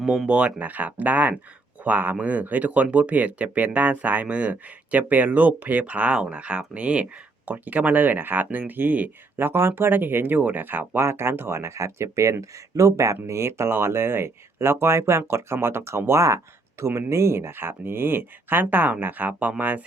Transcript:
มุมบนนะครับ ด้านขวามือเฮ้ยทุกคนพูดผิดจะเป็นด้านซ้ายมือ จะเป็นรูป PayPal นะครับนี่กดคลิกเข้ามาเลยนะครับหนึ่งที่แล้วก็เพื่อนได้จะเห็นอยู่นะครับว่าการถอนนะครับจะเป็นรูปแบบนี้ตลอดเลย แล้วก็ให้เพื่อนกดเข้ามาตรงคำว่า True Money นะครับนี้ขั้นต่ำนะครับประมาณ